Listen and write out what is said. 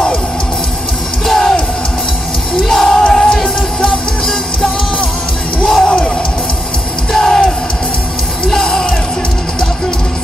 Death, lies, War, death, lies.